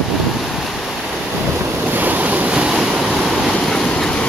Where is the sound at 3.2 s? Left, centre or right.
Centre.